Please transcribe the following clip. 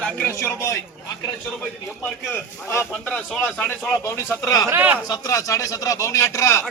1100 रुपये, 1100 रुपये मार्क. 15, 16, 16.5, 6.75, 17, 17, 17.5, 17.75, 18.